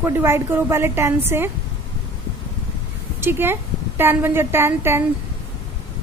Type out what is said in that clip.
को डिवाइड करो पहले 10 से, ठीक है, 10 1 जा 10, 10।